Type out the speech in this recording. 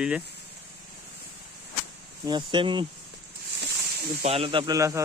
Same पाहिलं तर आपल्याला असं.